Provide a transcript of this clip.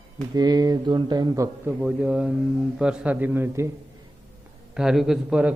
इथे दोन टाईम फक्त भोजन प्रसादी मिळते. ठराविकच.